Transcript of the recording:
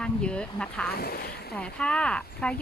างเยอะนะคะ แต่ถ้าใคร